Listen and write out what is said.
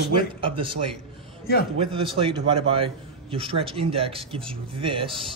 The width of the slate. Yeah. The width of the slate divided by your stretch index gives you this.